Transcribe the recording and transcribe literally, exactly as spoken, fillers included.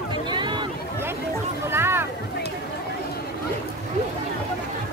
Yan, buhos mo lang.